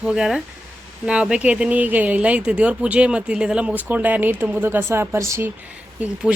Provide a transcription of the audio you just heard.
ಹೋಗ್ಯಾರ. ನಾ ಒಬ್ಬಾಕೆ ಇದ್ದೀನಿ ಈಗ. ಎಲ್ಲ ಐತಿ ದೇವ್ರ ಪೂಜೆ ಮತ್ತು ಇಲ್ಲಿ ಇದೆಲ್ಲ ಮುಗಿಸ್ಕೊಂಡೆ, ನೀರು ತುಂಬೋದು, ಕಸ ಪರ್ಶಿ, ಈಗ ಪೂಜೆ.